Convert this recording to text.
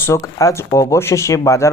দর্শক, আজ অবশেষে বাজার।